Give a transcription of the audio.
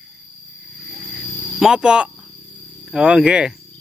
Mopok. Oh, nggih.